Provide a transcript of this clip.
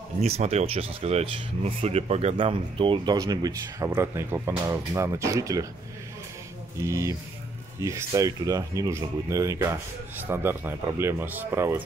Не смотрел, честно сказать. Но, судя по годам, должны быть обратные клапана на натяжителях. И их ставить туда не нужно будет. Наверняка стандартная проблема с правой.